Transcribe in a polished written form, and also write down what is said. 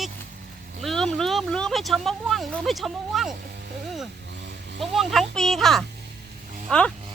ลืมให้ชมมะม่วง ลืมให้ชมมะม่วง มะม่วงทั้งปีค่ะ อ่ะ